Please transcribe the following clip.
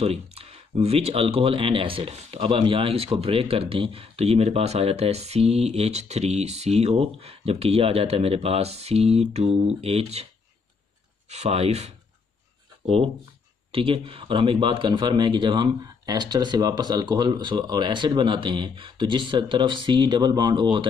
Sorry, which alcohol and acid. तो अब हम यहाँ इसको ब्रेक कर दें तो ये मेरे पास आ जाता है CH3CO, जबकि ये आ जाता है मेरे पास C2H5O, ठीक है। और हम एक बात कंफर्म है कि जब हम एस्टर से वापस अल्कोहल और एसिड बनाते हैं तो जिस तरफ C double bond O होता है।